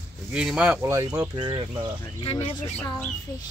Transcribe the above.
We get him out, we'll lay him up here and I never saw a fish.